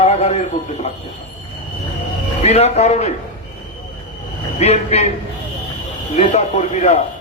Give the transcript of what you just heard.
কারাগারের মধ্যে থাকতে হয়। বিনা কারণে বিএনপি নেতা কর্মীরা।